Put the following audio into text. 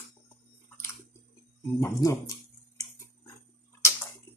Bỏng không?